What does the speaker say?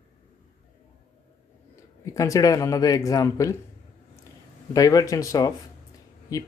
We consider another example, divergence of E.